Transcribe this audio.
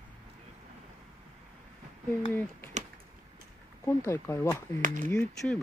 今大会は、YouTube